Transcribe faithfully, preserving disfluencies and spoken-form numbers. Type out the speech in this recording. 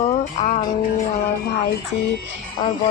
আমি, আমার ভাইজি, আমার।